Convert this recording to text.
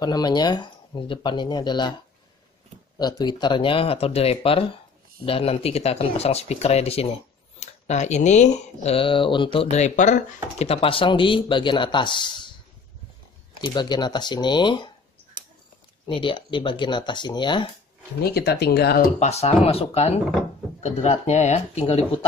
Apa namanya? Di depan ini adalah tweeternya atau driver, dan nanti kita akan pasang speakernya di sini. Nah, ini untuk driver kita pasang di bagian atas. Di bagian atas ini. Ini dia di bagian atas ini ya. Ini kita tinggal pasang, masukkan ke dratnya ya, tinggal diputar.